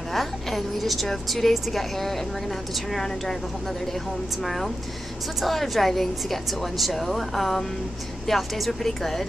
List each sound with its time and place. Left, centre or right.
0.1 s a woman's voice: centre